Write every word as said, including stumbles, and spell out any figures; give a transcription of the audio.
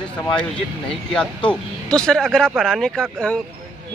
समायोजित नहीं किया तो। तो सर अगर आप हराने का।